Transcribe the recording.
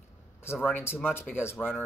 Because of running too much, because